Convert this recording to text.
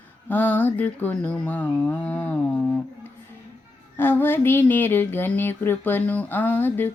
ఆదుకొనుమా. అవధి నెరుగని కృపను.